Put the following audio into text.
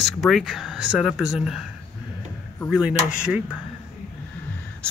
Disc brake setup is in really nice shape.